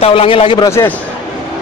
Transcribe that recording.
Kita ulangi lagi proses.